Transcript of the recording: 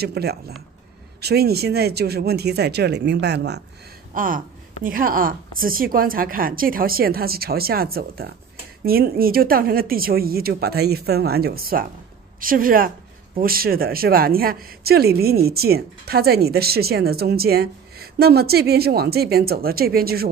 不了了。所以你现在就是问题在这里，明白了吗？啊，你看啊，仔细观察看这条线，它是朝下走的，你就当成个地球仪，就把它一分完就算了，是不是？不是的，是吧？你看这里离你近，它在你的视线的中间，那么这边是往这边走的，这边就是。